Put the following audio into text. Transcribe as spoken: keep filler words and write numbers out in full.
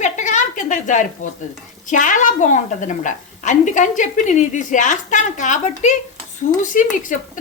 పెట్టగానే కిందకి జారిపోతుంది, చాలా బాగుంటుంది అనమాట. అందుకని చెప్పి నేను ఇది చేస్తాను కాబట్టి చూసి మీకు చెప్తున్నాను.